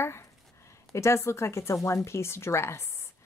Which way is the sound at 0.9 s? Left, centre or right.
Left.